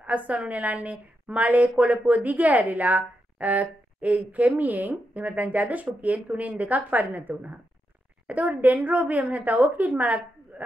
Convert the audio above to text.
අස්වනු නෙලන්නේ මලේ කොළපුව දිග ඇරිලා ඒ කෙමියෙන් එහෙම නැත්නම් ජද ශුකියෙන් තුනෙන් දෙකක් පරිණත වුණාම. එතකොට ඩෙන්ඩ්‍රෝබියම් නැත්නම් ඕකිඩ් මලක්.